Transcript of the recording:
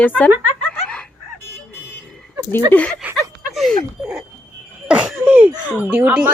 এসছেন। Duty duty.